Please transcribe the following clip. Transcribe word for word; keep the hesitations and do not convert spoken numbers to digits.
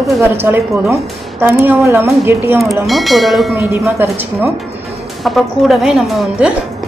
கரைச்சாலே போதும். தண்ணியாகவும் இல்லாமல் கெட்டியாகவும் இல்லாமல் ஓரளவுக்கு மீடியமாக கரைச்சிக்கணும். அப்போ கூடவே நம்ம வந்து